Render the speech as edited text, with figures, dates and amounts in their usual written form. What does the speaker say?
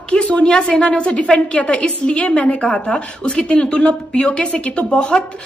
कि सोनिया सेना ने उसे डिफेंड किया था, इसलिए मैंने कहा था उसकी तुलना पीओके से की तो बहुत।